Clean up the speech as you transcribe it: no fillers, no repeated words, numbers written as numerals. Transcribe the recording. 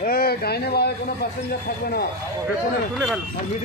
ডাইনে বাঁয়ে কোনো প্যাসেঞ্জার থাকবে না। তুলে ফেলো।